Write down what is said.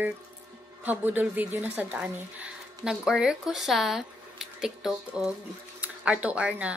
Pabudol video na sad ani. Nag-order ko sa TikTok og R2R na.